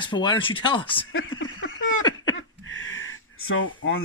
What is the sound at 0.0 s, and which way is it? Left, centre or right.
Speech, centre.